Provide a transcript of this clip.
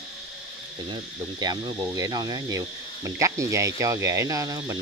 Đừng có đụng chạm với bộ rễ non rất nhiều. Mình cắt như vậy cho rễ nó mình.